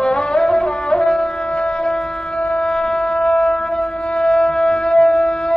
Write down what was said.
(no speech)